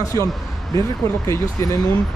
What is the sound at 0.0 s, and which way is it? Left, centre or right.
Speech, left.